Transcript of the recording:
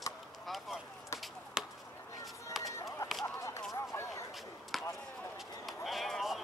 5-4.